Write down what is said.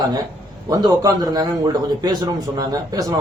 வந்து உட்காந்துருந்தாங்க. உங்கள்ட்ட கொஞ்சம் பேசணும்னு சொன்னாங்க. பேசலாம்.